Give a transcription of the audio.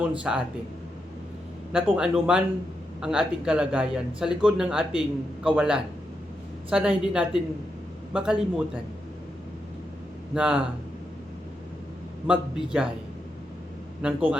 Sa atin na kung anuman ang ating kalagayan sa likod ng ating kawalan, sana hindi natin makalimutan na magbigay ng kung